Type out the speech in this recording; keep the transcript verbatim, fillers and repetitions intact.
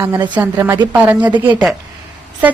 അങ്ങനെ ചന്ദ്രമതി പറഞ്ഞത് കേട്ട്.